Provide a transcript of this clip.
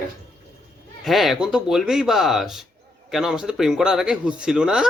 হ্যাঁ, এখন তো বলবেই বাস। কেন, আমার সাথে প্রেম করার আগে হুঁশ ছিল না?